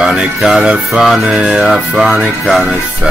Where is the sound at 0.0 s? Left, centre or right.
Centre.